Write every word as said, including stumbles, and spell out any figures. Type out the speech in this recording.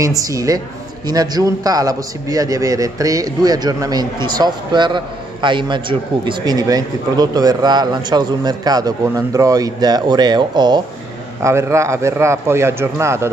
Mensile, in aggiunta alla possibilità di avere tre, due aggiornamenti software ai major cookies, quindi praticamente il prodotto verrà lanciato sul mercato con Android Oreo O, avverrà, avverrà poi aggiornato.